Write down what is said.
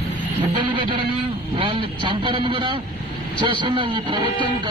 ఇబ్బంది పెట్టడము, వాళ్ళని చంపడం కూడా చేస్తున్న ఈ ప్రభుత్వం.